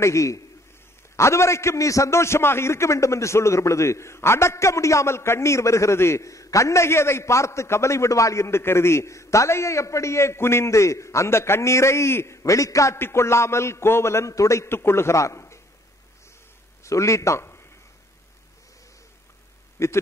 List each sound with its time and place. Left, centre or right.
0.0 s a man's voice: left
16.8 s a man's voice: left
19.8 s a man's voice: left